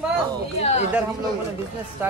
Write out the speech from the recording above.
इधर हम लोगों ने बिजनेस।